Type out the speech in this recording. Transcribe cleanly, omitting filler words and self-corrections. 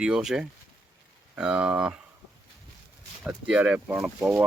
રહ્યો છે. અત્યારે પણ પવન.